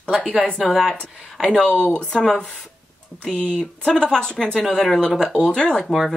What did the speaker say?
let you guys know that. I know some of the foster parents I know that are a little bit older, like more of